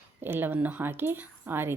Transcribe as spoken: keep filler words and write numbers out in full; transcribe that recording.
ಎಲ್ಲವನ್ನು ಹಾಕಿ ಆ ರೀತಿ.